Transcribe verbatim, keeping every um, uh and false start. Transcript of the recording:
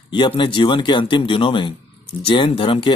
ये अपने जीवन के अंतिम दिनों में जैन धर्म के।